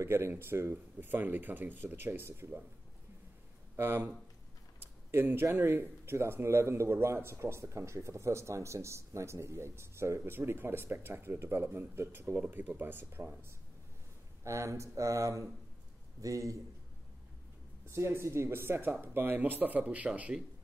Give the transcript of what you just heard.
We're finally cutting to the chase, if you like. In January 2011, there were riots across the country for the first time since 1988. So it was really quite a spectacular development that took a lot of people by surprise. And the CNCD was set up by Mustafa Bouchachi,